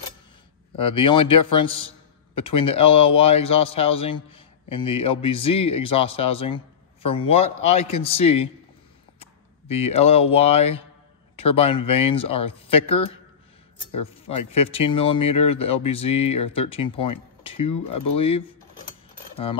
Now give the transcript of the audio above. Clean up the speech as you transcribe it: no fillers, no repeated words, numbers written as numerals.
The only difference between the LLY exhaust housing and the LBZ exhaust housing, from what I can see, the LLY turbine vanes are thicker. They're like 15 millimeter. The LBZ are 13.2, I believe.